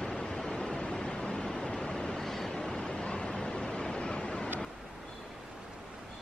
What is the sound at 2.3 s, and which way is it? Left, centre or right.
Vehicle, centre.